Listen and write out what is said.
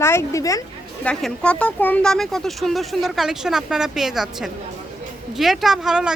Like দিবেন। দেখেন কত কম দামে কত সুন্দর সুন্দর কালেকশন আপনারা পেয়ে যাচ্ছেন। যেটা ভালো লাগে।